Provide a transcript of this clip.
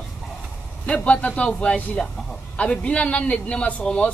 Ne ba tatɔ voyage la, a bɛ 40 de di ne ma sɔgɔma o.